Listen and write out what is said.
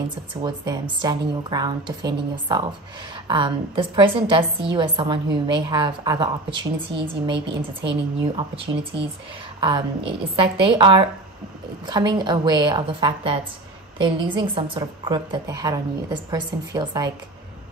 Towards them, standing your ground, defending yourself. This person does see you as someone who may have other opportunities. You may be entertaining new opportunities. It's like they are becoming aware of the fact that they're losing some sort of grip that they had on you. This person feels like